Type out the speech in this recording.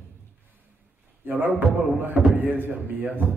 Y hablar un poco de algunas experiencias mías.